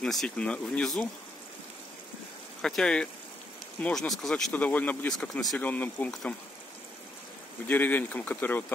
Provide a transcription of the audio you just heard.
Относительно внизу, хотя и можно сказать, что довольно близко к населенным пунктам, к деревенькам, которые вот.